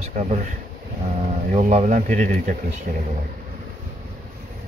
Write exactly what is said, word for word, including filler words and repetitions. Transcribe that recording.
Boshqa bir yo'llar bilan переделка qilish kerak bo'ladi.